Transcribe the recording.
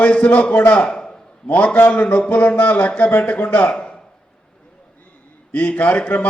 వయసులో కూడా మోకాళ్ళు నొప్పులున్నా లెక్క పెట్టకుండా ఈ కార్యక్రమం.